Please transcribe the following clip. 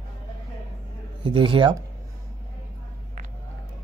ये देखिए आप।